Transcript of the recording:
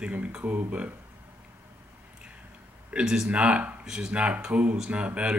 Gonna be cool, but it's just not. It's just not cool. It's not better.